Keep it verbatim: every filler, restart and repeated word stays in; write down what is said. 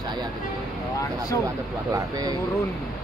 Saya gitu. Langsung atau dua P P. Turun.